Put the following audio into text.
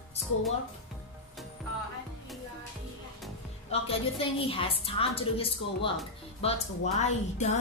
Schoolwork? I think he has. Okay, you think he has time to do his schoolwork, but why does